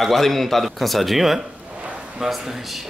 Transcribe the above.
Aguardem montado. Cansadinho, é? Bastante.